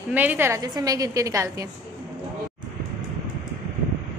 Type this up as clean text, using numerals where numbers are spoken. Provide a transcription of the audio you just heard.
मेरी तरह, जैसे मैं गिन के निकालती हूँ।